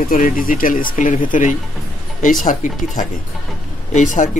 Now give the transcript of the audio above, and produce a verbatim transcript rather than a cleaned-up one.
ভেতরে ডিজিটাল স্কেলের ভেতরেই এই সার্কিটটি থাকে। এই সার্কিট।